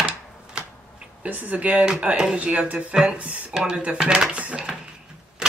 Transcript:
This is again an energy of defense, on the defense.